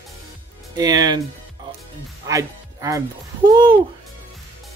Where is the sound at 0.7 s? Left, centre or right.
Centre.